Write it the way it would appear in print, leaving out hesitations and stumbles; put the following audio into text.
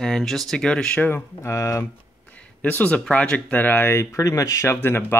And just to go to show, this was a project that I pretty much shoved in a box.